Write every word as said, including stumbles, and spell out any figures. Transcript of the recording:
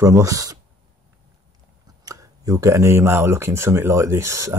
From us. You'll get an email looking something like this.